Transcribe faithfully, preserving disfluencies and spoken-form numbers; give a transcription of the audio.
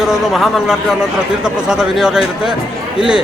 ಮಹಾಮಂಗಳಾರತಿ ನಂತರ ತೀರ್ಥ ಪ್ರಸಾದ ವಿನಿಯೋಗ ಇರುತ್ತೆ ಇಲ್ಲಿ.